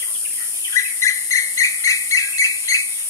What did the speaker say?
(no speech)